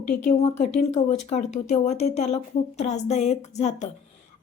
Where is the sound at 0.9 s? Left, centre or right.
Left.